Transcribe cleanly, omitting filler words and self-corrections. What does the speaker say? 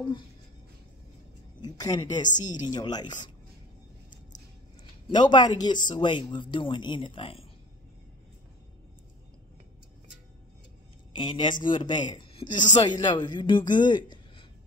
You planted that seed in your life. Nobody gets away with doing anything. And that's good or bad. Just so you know, if you do good,